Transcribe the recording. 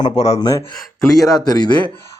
பண்ண போகிறாருன்னு கிளியராக தெரியுது.